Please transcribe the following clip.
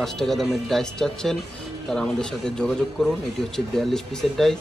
5 টাকা দামের ডাইস চাচ্ছেন তারা আমাদের সাথে যোগাযোগ করুন। এটি হচ্ছে 42 পিসের ডাইস।